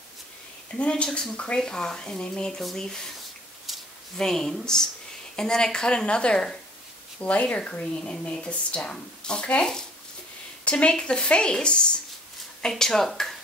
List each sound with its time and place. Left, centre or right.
0.7 s speech: left
4.2 s speech: centre
7.2 s speech: left; by 13.4 s centre